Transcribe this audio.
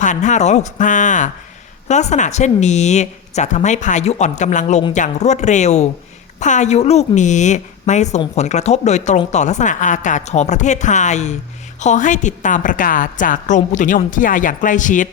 2565 ลักษณะเช่นนี้จะทำให้พายุอ่อนกำลังลงอย่างรวดเร็ว พายุลูกนี้ไม่ส่งผลกระทบโดยตรงต่อลักษณะอากาศของประเทศไทย ขอให้ติดตามประกาศจากกรมอุตุนิยมวิทยาอย่างใกล้ชิด